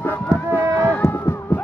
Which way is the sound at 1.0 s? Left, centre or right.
Left.